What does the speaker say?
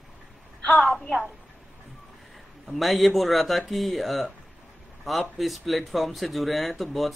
हाँ, अभी आ रही। मैं ये बोल रहा था कि आप इस प्लेटफॉर्म से जुड़े हैं तो बहुत।